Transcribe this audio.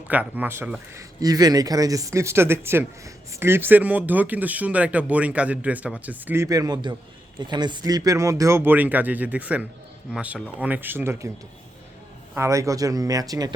চমৎকার মাশাআল্লাহ। ইভেন এখানে যে স্লিপসটা দেখছেন, স্লিপসের মধ্যেও কিন্তু সুন্দর একটা বোরিং কাজের ড্রেসটা পাচ্ছে। স্লিপের মধ্যেও, এখানে স্লিপের মধ্যেও বোরিং কাজ, এই যে দেখছেন মাশাআল্লাহ অনেক সুন্দর কিন্তু। 2.5 গজের ম্যাচিং একটা।